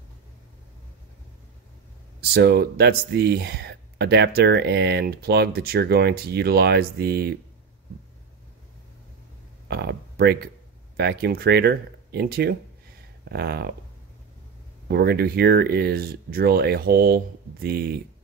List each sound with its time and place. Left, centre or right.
2.3 s speech: right
9.7 s a sound: right
11.0 s speech: right
14.9 s speech: right